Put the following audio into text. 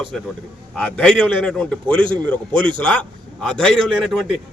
ఆ ధైర్యం లేనటువంటి పోలీసులు మీరు ఒక పోలీసులా? ఆ ధైర్యం లేనటువంటి